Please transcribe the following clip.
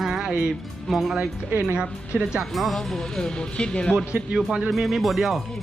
หาไอ้มองอะไรเอ็นนะครับคริสตจักรเนาะ โบสถ์เออโบสถ์คริสต์เนี่ยแหละ โบสถ์คริสต์อยู่พรเจริญมีโบสถ์เดียว